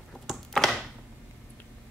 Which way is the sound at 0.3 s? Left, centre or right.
Centre.